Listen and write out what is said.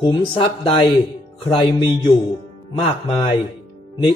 ขุมทรัพย์ใดใครมีอยู่มากมาย นิ